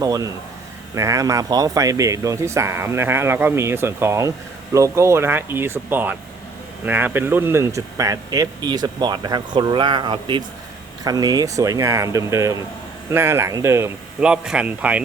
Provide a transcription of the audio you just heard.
มน นะฮะมาพร้อมไฟเบรกดวงที่ 3 นะฮะแล้วก็มีส่วนของโลโก้นะฮะ e Sport นะฮะเป็นรุ่น 1.8 S E Sport นะฮะ Corolla Altis คันนี้สวยงามเดิมๆ หน้าหลังเดิม รอบคันภาย